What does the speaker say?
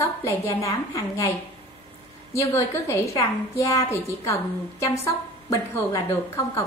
Sóc làn da nám hàng ngày. Nhiều người cứ nghĩ rằng da thì chỉ cần chăm sóc bình thường là được, không cần.